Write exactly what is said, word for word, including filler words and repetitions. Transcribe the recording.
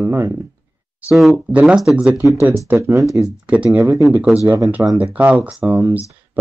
nine. So the last executed statement is getting everything because we haven't run the calc sums.